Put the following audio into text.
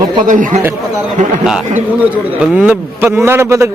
ഇപ്പൊ ഇന്നാണ് ഇപ്പൊ ഇത്.